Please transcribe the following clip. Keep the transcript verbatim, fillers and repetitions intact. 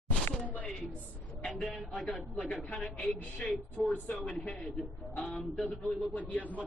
Legs, and then like a like a kind of egg-shaped torso and head. Um, doesn't really look like he has much.